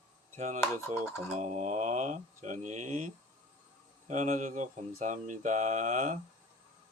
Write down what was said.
태어나줘서 고마워, 지연이. 태어나줘서 감사합니다.